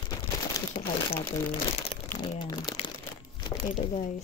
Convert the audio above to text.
Tapos saka itatayo. Ayan. Ito guys.